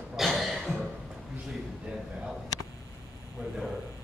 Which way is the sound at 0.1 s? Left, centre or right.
Centre.